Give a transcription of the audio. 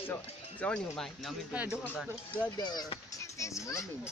So, ni humay. Namin Brother.